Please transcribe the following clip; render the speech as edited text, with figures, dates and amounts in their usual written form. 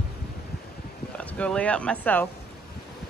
About to go lay up myself.